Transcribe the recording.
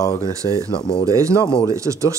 We're going to say it's not mould. It is not mould, it's just dust.